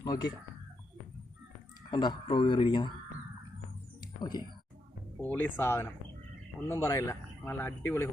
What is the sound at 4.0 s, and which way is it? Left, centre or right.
Music, centre.